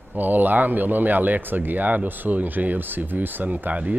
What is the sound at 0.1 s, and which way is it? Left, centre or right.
Speech, right.